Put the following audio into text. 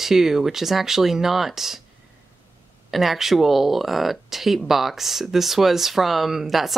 2, which is actually not an actual tape box. This was from that